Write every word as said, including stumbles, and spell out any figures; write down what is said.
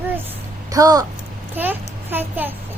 ठ.